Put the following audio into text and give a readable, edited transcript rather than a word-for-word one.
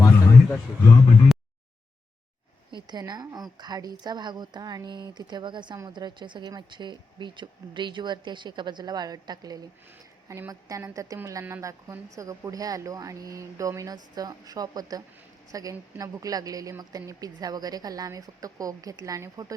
इथे ना खाडीचा भाग होता आणि तिथे बघा समुद्राचे सगळे मच्छी ब्रिजवरती अशी एका बाजूला वाळत टाकलेली. आणि मग त्यानंतर ते मुलांना दाखवून सगळं पुढे आलो आणि डॉमिनोजचं शॉप होतं. सगळ्यांना भूक लागलेली, मग त्यांनी पिझ्झा वगैरे खाल्ला. आम्ही फक्त कोक घेतला आणि फोटो.